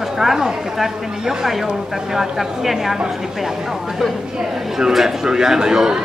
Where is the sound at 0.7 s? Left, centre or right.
Centre.